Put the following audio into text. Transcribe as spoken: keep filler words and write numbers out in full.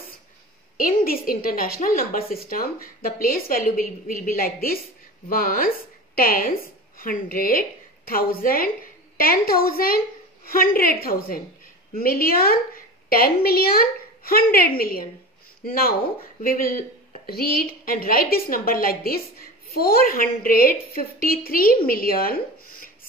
In this international number system, the place value will, will be like this: ones, tens, hundred, thousand, ten thousand, hundred thousand, million, ten million, hundred million. Now we will read and write this number like this: four hundred fifty-three million.